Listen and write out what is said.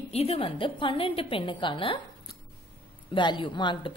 இது வந்து 12 பெண்ணுக்கான value, marked.